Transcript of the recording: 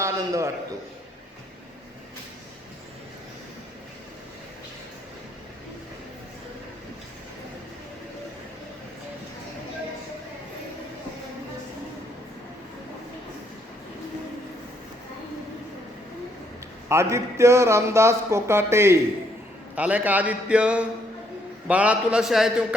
आनंद वाटतो. आदित्य रामदास कोकाटे आलाय का आदित्य? बाळा, तुला शाळेत येऊन.